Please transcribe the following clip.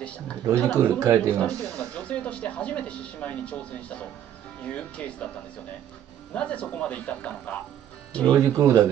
ロジクール変えてみます。女性として初めて獅子舞に挑戦したというケースだったんですよね。なぜそこまで至ったのか。ロジクールだけ。